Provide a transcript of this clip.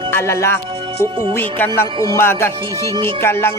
Alala, uuwi ka ng umaga, hihingi ka lang.